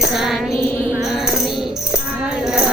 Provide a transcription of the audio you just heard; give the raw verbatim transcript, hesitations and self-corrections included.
સાની માની.